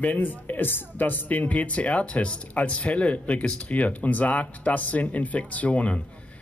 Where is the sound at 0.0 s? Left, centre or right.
Left.